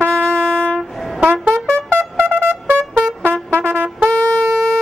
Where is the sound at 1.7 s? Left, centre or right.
Right.